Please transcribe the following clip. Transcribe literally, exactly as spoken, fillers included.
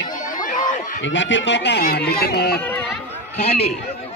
एक बार फिर मौका, लेकिन खाली।